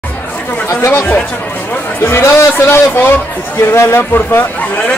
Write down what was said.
Aquí abajo. Tu mirada de ese lado, por favor. Izquierda, Alan, porfa.